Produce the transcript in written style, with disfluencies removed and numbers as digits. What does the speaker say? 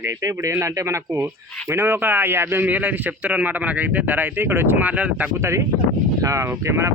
అయితే ఇప్పుడు ఏంటంటే మనకు మినిమం ఒక 58,000 అయితే చెప్తారు అనమాట. మనకైతే ధర అయితే ఇక్కడ వచ్చి మాట్లాడితే తగ్గుతుంది. ఓకే, మన.